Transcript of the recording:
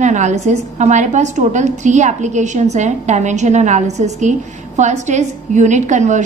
Analysis. हमारे पास total 3 applications हैं dimension analysis की। First is unit conversion.